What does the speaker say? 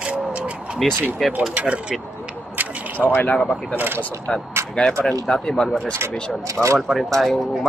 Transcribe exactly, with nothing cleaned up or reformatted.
Missing cable air feed. So, kailangan makita ng consultant. Gaya pa rin dati, manual excavation. Bawal pa rin tayong.